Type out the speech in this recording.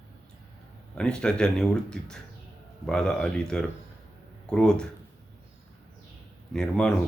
अनिष्टाच्या निवृत्तीत बाधा आली तर क्रोध निर्माण होतो.